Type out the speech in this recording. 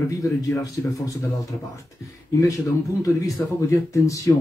Sopravvivere e girarsi per forza dall'altra parte. Invece da un punto di vista proprio di attenzione,